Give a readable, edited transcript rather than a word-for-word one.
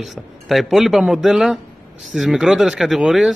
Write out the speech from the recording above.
Τα υπόλοιπα μοντέλα στις μικρότερες κατηγορίες.